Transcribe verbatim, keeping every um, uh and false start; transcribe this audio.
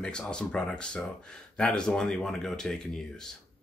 Makes awesome products, so that is the one that you want to go take and use.